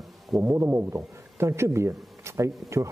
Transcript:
我摸都摸不懂。但这边，哎，就是。